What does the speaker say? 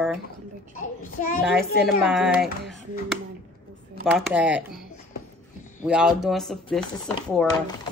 Niacinamide. Bought that. We all doing some, this is Sephora.